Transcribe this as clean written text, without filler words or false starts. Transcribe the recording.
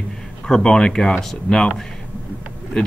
carbonic acid. Now,